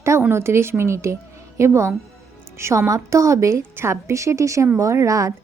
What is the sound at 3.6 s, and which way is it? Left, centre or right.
A woman's voice, right.